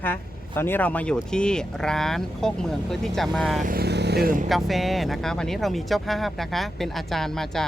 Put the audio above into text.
คะตอนนี้เรามาอยู่ที่ร้านโคกเมืองเพื่อที่จะมาดื่มกาแฟนะคะ วันนี้เรามีเจ้าภาพนะคะ เป็นอาจารย์มาจา